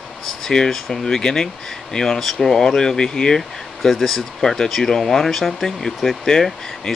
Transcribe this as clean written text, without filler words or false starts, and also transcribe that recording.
Here's from the beginning, and you want to scroll all the way over here because this is the part that you don't want or something. You click there and you